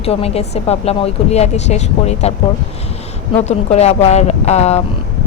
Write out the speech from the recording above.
জমে গেছে, ভাবলাম ওইগুলি আগে শেষ করি, তারপর নতুন করে আবার।